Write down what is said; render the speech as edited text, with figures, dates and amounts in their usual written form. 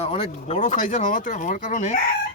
অনেক বড় সাইজের হওয়ার কারণে।